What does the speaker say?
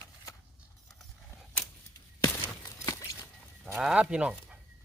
ครับพี่น้อง